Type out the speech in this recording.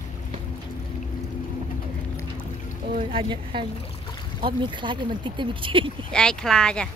អូយអញអត់មានខ្លាចទេមិនតិចទេមានខ្ជិញ ឯងខ្លាច។